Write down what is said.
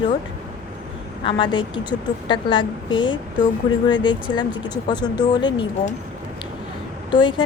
Road. আমাদের কিছু টুকটাক লাগবে, তো ঘুরে ঘুরে দেখছিলাম যে কিছু পছন্দ হলে নিব। তো এখানে।